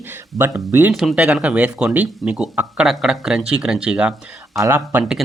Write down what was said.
But beans ఉంటే కనుక వేసుకోండి, మీకు అక్కడక్కడ క్రంచీ క్రంచీగా అలా పంటి.